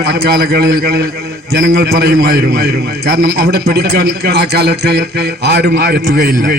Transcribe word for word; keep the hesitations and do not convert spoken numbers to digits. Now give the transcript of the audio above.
അക്കാലങ്ങളിൽ ജനങ്ങൾ പറയുമായിരുന്നു. കാരണം അവിടെ പഠിക്കാൻ ആ കാലത്ത് ആരും എത്തുകയില്ല.